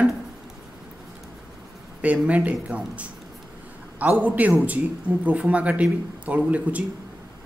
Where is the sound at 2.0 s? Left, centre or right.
Centre.